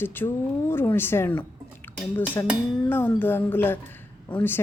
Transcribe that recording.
ಚೂರು ಹುಣಸೆಹಣ್ಣು, ಒಂದು ಸಣ್ಣ ಒಂದು ಅಂಗುಲ ಹುಣಸೆ.